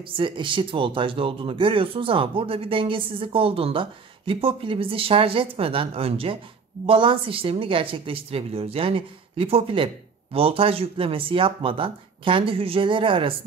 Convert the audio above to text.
Hepsi eşit voltajda olduğunu görüyorsunuz ama burada bir dengesizlik olduğunda lipopilimizi şarj etmeden önce balans işlemini gerçekleştirebiliyoruz. Yani lipopile voltaj yüklemesi yapmadan kendi hücreleri arasında